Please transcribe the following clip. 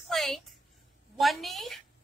Plank, one knee.